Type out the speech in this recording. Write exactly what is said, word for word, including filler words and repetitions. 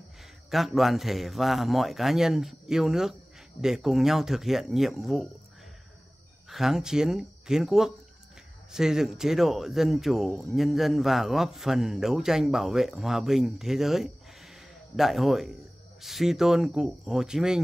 Các đoàn thể và mọi cá nhân yêu nước để cùng nhau thực hiện nhiệm vụ kháng chiến kiến quốc, xây dựng chế độ dân chủ nhân dân và góp phần đấu tranh bảo vệ hòa bình thế giới. Đại hội suy tôn cụ Hồ Chí Minh.